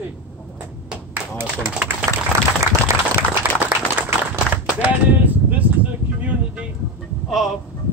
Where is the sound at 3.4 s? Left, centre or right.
Right.